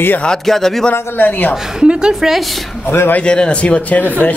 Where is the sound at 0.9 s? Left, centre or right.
Left.